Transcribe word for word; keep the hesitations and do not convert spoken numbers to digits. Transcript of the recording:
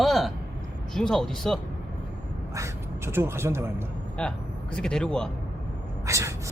아, 주중사 어디 있어? 저쪽으로 가셨는데 말입니다. 야, 그 새끼 데리고 와. 아, 저,